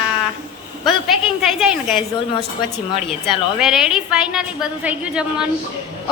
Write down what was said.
બધું પેકિંગ થઈ જાય ને ગાઈઝ ઓલમોસ્ટ, પછી મળીએ. ચાલો, હવે રેડી, ફાઇનલી બધું થઈ ગયું જમવાનું.